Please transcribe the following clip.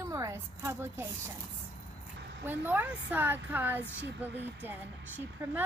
Numerous publications. When Laura saw a cause she believed in, she promoted.